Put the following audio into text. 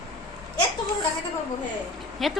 এত বড় দেখাতে পারবো? হ্যাঁ। এত।